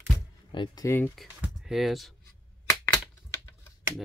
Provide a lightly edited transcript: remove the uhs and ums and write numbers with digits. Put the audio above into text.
I think here.